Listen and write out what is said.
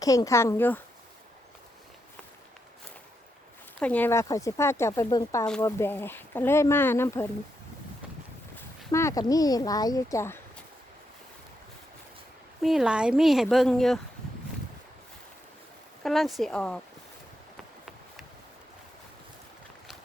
เข่งขังอยู่ พ่อใหญ่ว่าข่อยสิพาเจ้าไปเบิ่งปลาบัวแบก็เลยมานำเพิ่น มาก็มีหลายอยู่จ้ะ มีหลายมีให้เบิ่งอยู่ กำลังสิออก